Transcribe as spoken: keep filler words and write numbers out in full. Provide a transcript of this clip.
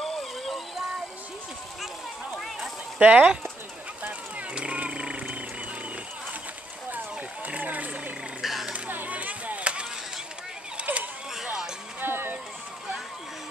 There?